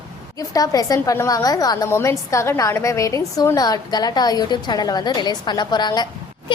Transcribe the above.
கிஃப்டாக ப்ரெசென்ட் பண்ணுவாங்க. ஸோ அந்த மொமெண்ட்ஸ்க்காக நானுமே வெயிட்டிங். சூன் கலாட்டா யூடியூப் சேனலை வந்து ரிலீஸ் பண்ண போகிறாங்க.